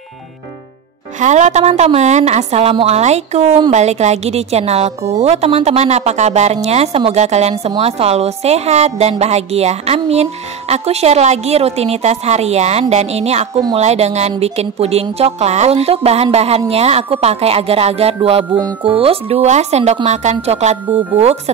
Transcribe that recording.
Halo teman-teman, assalamualaikum. Balik lagi di channelku. Teman-teman, apa kabarnya? Semoga kalian semua selalu sehat dan bahagia. Amin. Aku share lagi rutinitas harian dan ini aku mulai dengan bikin puding coklat. Untuk bahan-bahannya aku pakai agar-agar 2 bungkus, 2 sendok makan coklat bubuk,